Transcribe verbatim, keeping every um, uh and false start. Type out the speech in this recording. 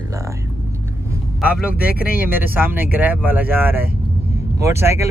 आप लोग देख रहे हैं ये मेरे सामने ग्रैब वाला जा रहा है मोटरसाइकिल।